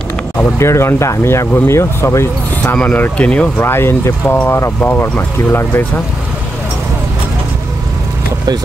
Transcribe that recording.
अब 1.5 घन्टा हामी यहाँ घुमियो, सबै सामानहरू किन्यो। रायन चाहिँ पर बगरमा क्यु लाग्दैछ सबै।